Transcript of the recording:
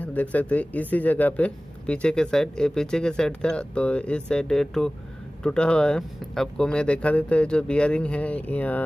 देख सकते हैं इसी जगह पे पीछे के साइड, ये पीछे के साइड था तो इस साइड टूटा हुआ है। आपको मैं दिखा देता हूँ जो बियरिंग है यहाँ।